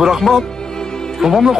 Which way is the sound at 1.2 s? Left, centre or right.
Centre.